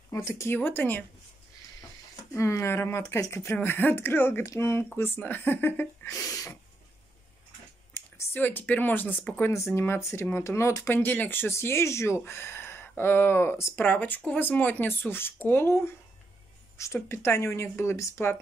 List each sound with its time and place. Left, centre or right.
0.2 s speech: left
0.6 s speech: left
2.3 s speech: left
6.0 s speech: left
7.9 s speech: left
9.5 s speech: left
11.0 s speech: left
13.8 s speech: left